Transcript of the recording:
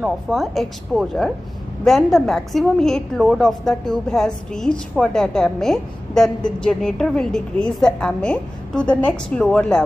Of a exposure. When the maximum heat load of the tube has reached for that MA, then the generator will decrease the MA to the next lower level.